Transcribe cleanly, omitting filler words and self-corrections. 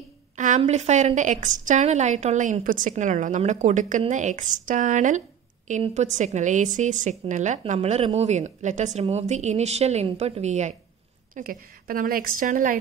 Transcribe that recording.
ആംപ്ലിഫയറിന്റെ എക്സ്റ്റേണൽ ആയിട്ടുള്ള input signal ഉള്ളൂ, നമ്മൾ കൊടുക്കുന്ന external input signal, AC signal നമ്മൾ റിമൂവ് ചെയ്യുന്നു. Let us remove the initial input VI. Okay, അപ്പോൾ നമ്മൾ എക്സ്റ്റേണൽ.